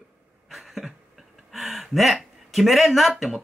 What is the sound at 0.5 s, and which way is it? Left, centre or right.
Cough, centre.